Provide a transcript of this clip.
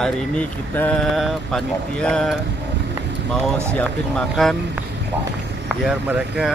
Hari ini kita panitia mau siapin makan biar mereka.